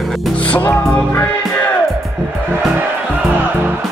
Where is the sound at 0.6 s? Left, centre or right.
Left.